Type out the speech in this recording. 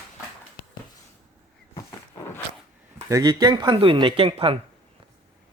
여기 깽판도 있네, 깽판.